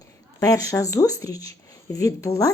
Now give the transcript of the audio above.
Перша зустріч відбулася.